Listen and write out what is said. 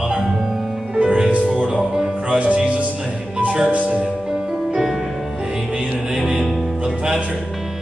Honor, praise for it all. In Christ Jesus' name, the church said, amen and amen. Brother Patrick.